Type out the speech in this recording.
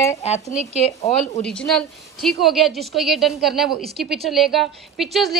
Ethnic के all original, ठीक हो गया। जिसको ये डन करना है वो इसकी पिक्चर लेगा, पिक्चर्स।